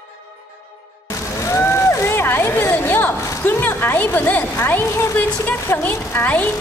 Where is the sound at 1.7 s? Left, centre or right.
Left.